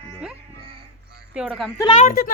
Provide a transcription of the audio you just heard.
हं? तेवढं काम तुला आवडतात ना?